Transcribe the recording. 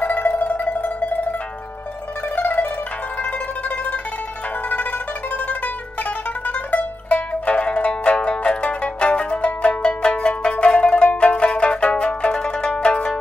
(no speech)